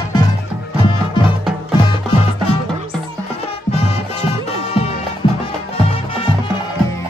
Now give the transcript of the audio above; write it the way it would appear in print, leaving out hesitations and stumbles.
Is that yours? What did you bring it here?